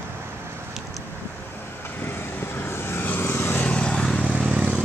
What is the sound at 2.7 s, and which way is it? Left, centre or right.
Vehicle, left.